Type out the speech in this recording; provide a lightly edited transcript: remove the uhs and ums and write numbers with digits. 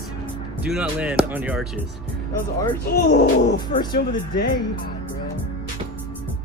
Do not land on your arches. That was arch. Oh, first jump of the day. Bro.